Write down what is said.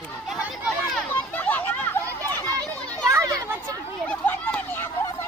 வச்சுட்டு போய்.